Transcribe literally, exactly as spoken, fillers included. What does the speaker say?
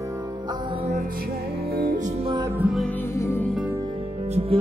I have changed my plea to go.